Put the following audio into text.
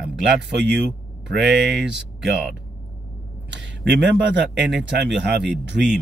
I'm glad for you. Praise God. Remember that anytime you have a dream,